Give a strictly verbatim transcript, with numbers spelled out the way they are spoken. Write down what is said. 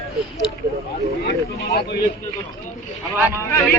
આઠસો માં લખો, એક કરો. હાલો આમાં.